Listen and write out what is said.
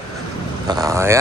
Ayan.